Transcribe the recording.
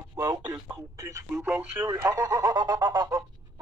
Milk and cookies without cereal.